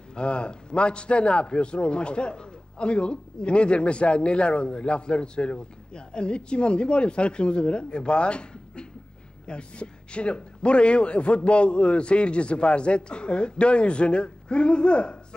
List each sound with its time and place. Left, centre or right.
0.1 s a man's voice: left